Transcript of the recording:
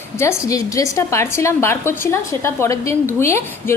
Just যে ড্রেসটা পারছিলাম বার করছিলাম, সেটা পরের দিন ধুয়ে।